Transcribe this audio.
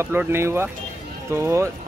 Upload नहीं हुआ, तो।